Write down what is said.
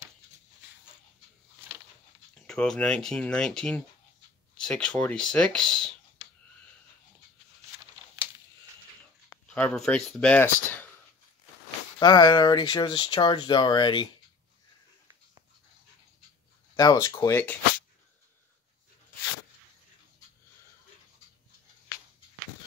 12, 19, 19, 646. Harbor Freight's the best. Ah, it already shows it's charged already. That was quick.